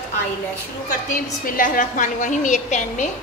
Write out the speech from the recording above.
Oil है। शुरू करते हैं। बिस्मिल्लाहिर्रहमानिर्रहीम। एक पैन में।